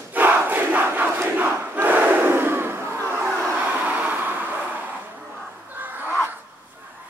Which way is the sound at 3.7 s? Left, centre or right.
Right.